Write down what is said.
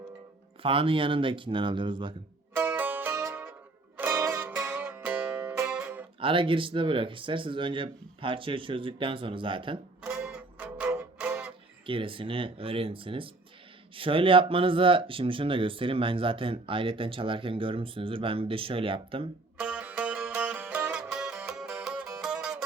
Fa'nın yanındakinden alıyoruz bakın. Ara girişi de böyle arkadaşlar. Siz önce parçayı çözdükten sonra zaten gerisini öğrenirsiniz. Şöyle yapmanıza şimdi şunu da göstereyim. Ben zaten aletten çalarken görmüşsünüzdür. Ben bir de şöyle yaptım.